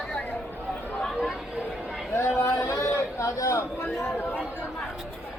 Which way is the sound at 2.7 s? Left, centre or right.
Left.